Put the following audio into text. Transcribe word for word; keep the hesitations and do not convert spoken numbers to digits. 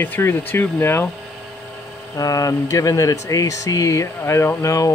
Through the tube now. Um, given that it's A C, I don't know.